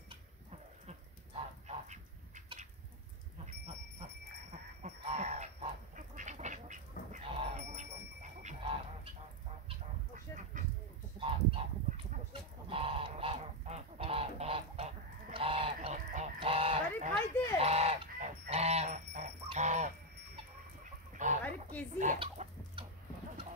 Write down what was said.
Garip haydi. Garip geziyor.